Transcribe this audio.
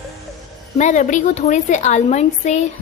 मैं रबड़ी को थोड़े से आलमंड से